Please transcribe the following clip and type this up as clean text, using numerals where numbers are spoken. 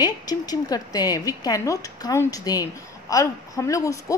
टिमटिम करते हैं। We can not count them, और हम लोग उसको।